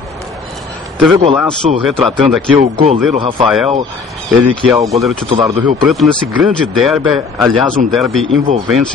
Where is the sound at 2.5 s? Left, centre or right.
Right.